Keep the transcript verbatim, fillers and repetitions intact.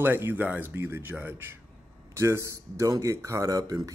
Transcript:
Let you guys be the judge. Just don't get caught up in